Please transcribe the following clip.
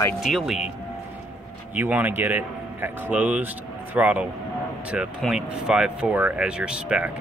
Ideally, you want to get it at closed throttle to 0.54 as your spec.